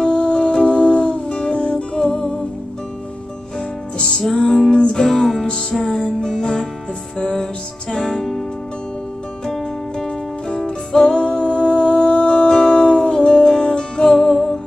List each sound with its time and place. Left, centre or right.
0.0 s music: left
3.5 s music: centre
9.5 s music: centre
11.0 s music: left
14.1 s music: centre